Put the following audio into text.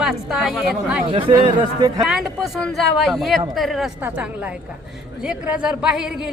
वाचता येत नाही. जसे रस्ते स्टँड पासून जावा, एक तरी रस्ता चांगला आहे का? लेकरं जर बाहेर गेली.